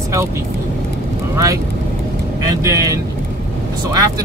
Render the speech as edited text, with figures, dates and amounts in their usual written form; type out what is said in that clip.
Healthy food. All right. And then, so after